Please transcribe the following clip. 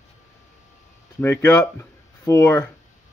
To make up for